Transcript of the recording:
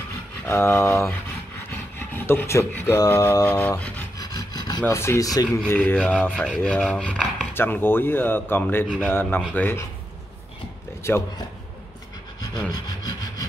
Túc trực Messi sinh thì phải chăn gối cầm lên nằm ghế để trông.